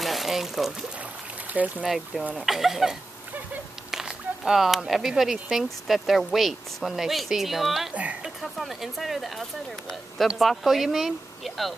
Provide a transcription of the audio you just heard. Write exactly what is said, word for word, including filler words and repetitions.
Their ankles. Here's Meg doing it right here. Um, everybody thinks that they're weights when they see Wait, do you them. want the cuff on the inside or the outside or what? Doesn't The buckle, matter. You mean? Yeah. Oh.